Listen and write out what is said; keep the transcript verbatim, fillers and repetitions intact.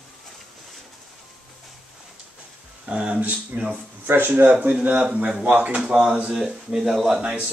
Um, just, you know, freshened it up, cleaned it up, and we have a walk-in closet, made that a lot nicer.